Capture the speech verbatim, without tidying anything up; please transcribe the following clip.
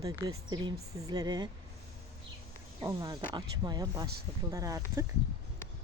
Da göstereyim sizlere. Onlar da açmaya başladılar artık.